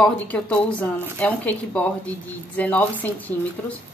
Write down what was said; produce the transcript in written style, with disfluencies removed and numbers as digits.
O board que eu tô usando é um cake board de 19 centímetros.